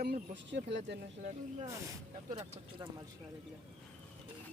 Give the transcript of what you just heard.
বসিয়ে ফেলে দেন আসলে। এত রাগ করছো না মানুষ আর এগুলা।